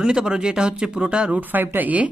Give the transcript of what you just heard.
নিতে পারো যে এটা হচ্ছে পুরোটা রুট ফাইভটা এ।